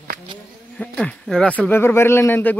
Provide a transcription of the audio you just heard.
রাসেল ব্যাপার বাইরে লাইন।